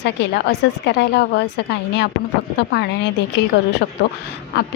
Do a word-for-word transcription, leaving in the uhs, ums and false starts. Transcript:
केला. असंच करायला हवं असं काही नाही, आपण फक्त पाण्याने देखील करू शकतो. आप.